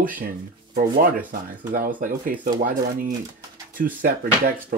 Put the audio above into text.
Ocean for water signs. Because I was like, okay, so why do I need two separate decks for